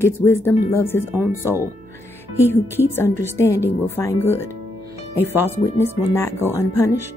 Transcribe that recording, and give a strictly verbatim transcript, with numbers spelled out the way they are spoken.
Gets wisdom loves his own soul. He who keeps understanding will find good. A false witness will not go unpunished.